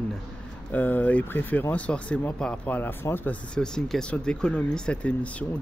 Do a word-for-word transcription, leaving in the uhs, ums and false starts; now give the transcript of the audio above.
Euh, et préférence forcément par rapport à la France, parce que c'est aussi une question d'économie cette émission.